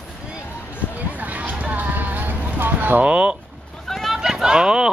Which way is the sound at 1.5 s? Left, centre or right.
Right.